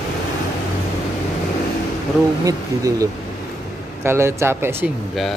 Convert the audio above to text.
Rumit gitu loh. Kalau capek sih enggak.